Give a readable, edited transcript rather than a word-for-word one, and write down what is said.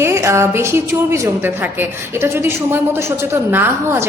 বেশি চর্বি জমতে থাকে। এটা যদি সময় মতো সচেতন না হওয়া যায়।